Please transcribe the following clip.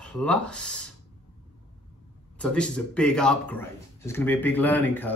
Plus. So this is a big upgrade. There's going to be a big learning curve.